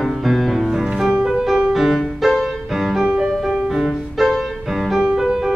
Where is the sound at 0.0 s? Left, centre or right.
Centre.